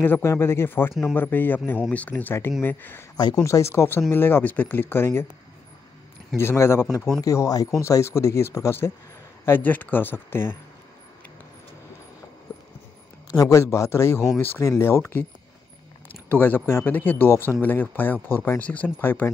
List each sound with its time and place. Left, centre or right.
0.0 s speech: left
3.4 s speech: left
6.3 s speech: left
7.2 s speech: left
9.4 s speech: left
13.3 s speech: left
16.3 s speech: left